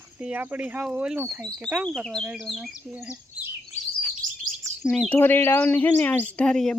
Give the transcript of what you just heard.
તે આપણી હાવ ઓલું થાય કે કામ કરવા રેડું નાખતી હે. ને ધોરેડાઓને હે ને આજ ધારીએ.